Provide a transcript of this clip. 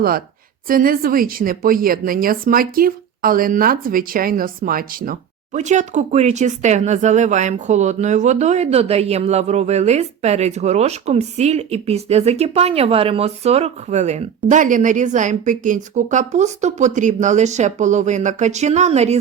Це незвичне поєднання смаків, але надзвичайно смачно. Спочатку курячі стегна заливаємо холодною водою, додаємо лавровий лист, перець горошком, сіль і після закипання варимо 40 хвилин. Далі нарізаємо пекінську капусту, потрібна лише половина качана, нарізаємо.